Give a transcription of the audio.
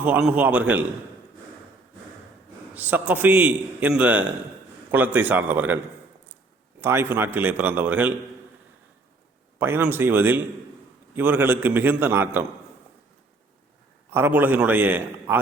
அன்ஹு அவர்கள் சகஃபி என்ற குலத்தை சார்ந்தவர்கள், தாய்ஃப் நாட்டிலே பிறந்தவர்கள். பயணம் செய்வதில் இவர்களுக்கு மிகுந்த நாட்டம். அரபுலகினுடைய